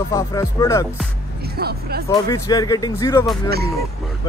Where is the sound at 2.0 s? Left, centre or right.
Centre.